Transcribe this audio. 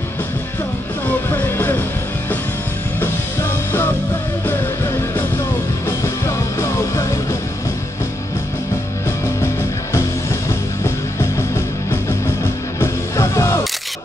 Don't go, baby. Don't go, baby, baby, don't go. Don't go, baby. Don't go!